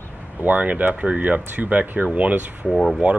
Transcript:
The wiring adapter, you have two back here. One is for water